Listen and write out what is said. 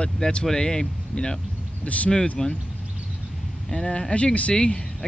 That's what a, you know, the smooth one. And as you can see, I